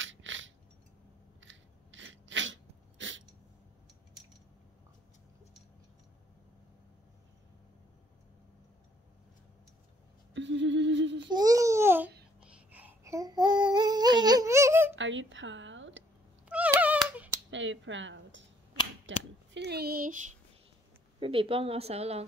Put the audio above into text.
Are you proud? Very proud. Done. Finish. Ruby 幫我手啷。